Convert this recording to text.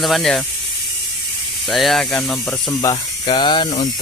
Teman ya, saya akan mempersembahkan untuk.